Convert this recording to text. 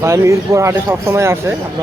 ভাই মিরপুর হাটে সবসময় আসে।